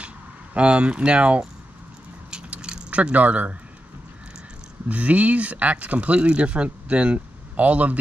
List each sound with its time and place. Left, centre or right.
0.6 s speech: right
2.3 s keys jangling: centre
4.8 s speech: right